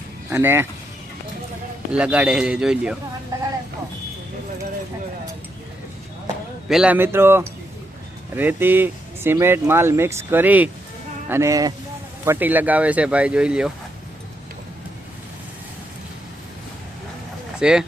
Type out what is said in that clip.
અને લગાડે છે, જોઈ લ્યો. પેલા મિત્રો રેતી, સિમેન્ટ, માલ મિક્સ કરી અને પટ્ટી લગાવે છે ભાઈ, જોઈ લ્યો છે.